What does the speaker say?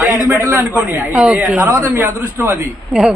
5 మీటర్లు అనుకోండి. తర్వాత మీ అదృష్టం అది.